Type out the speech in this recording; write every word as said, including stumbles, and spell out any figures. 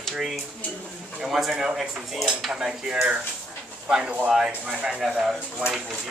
three. And once I know x and z, I can come back here, find a y, and I find out that y equals